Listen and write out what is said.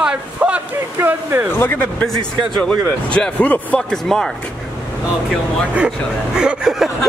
My fucking goodness. Look at the busy schedule. Look at this. Jeff, who the fuck is Mark? Oh, kill Mark. Don't show that.